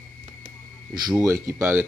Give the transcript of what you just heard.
Jwè ki parèt.